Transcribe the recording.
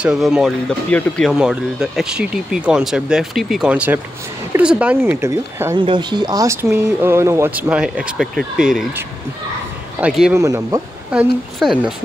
Server model, the peer-to-peer model, the HTTP concept, the FTP concept. It was a banging interview, and he asked me, what's my expected pay range. I gave him a number, and fair enough.